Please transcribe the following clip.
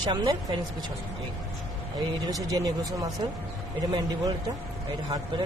সামনে, ফ্যারিংস পিছনে। এটা হচ্ছে জেনিওগ্লোসাল মাসেল, এটা ম্যান্ডিবল, এটা হার্ড প্যালেট।